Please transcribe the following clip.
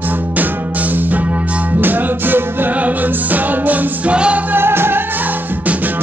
Plenty of them in someone's garden.